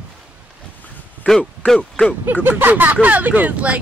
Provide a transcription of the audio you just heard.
Go, go, go, go, go, go, go, go. Look at his leg.